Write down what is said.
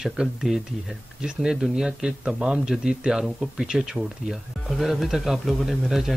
शक्ल दे दी है, जिसने दुनिया के तमाम जदीद तैयारों को पीछे छोड़ दिया है। अगर अभी तक आप लोगों ने मेरा चैनल